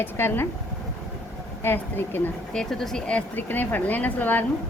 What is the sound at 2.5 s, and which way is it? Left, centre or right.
A woman's voice, centre.